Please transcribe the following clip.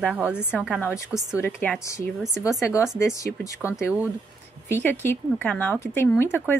Da Rosa, esse é um canal de costura criativa. Se você gosta desse tipo de conteúdo, fica aqui no canal que tem muita coisa.